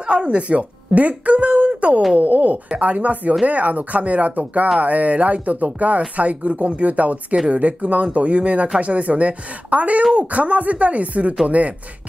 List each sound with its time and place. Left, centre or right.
0.0 s speech: right